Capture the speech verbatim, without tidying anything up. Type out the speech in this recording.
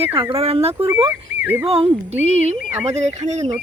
কাঁকড়া রান্না করব এবং ডিম আমাদের এখানে।